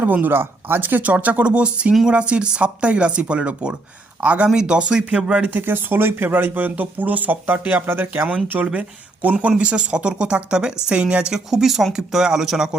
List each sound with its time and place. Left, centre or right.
0.0 s speech: right
5.5 s speech: right
7.9 s speech: right; by 11.3 s centre
11.3 s speech: centre